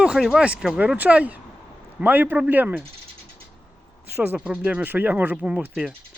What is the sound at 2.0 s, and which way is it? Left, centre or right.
Speech, right.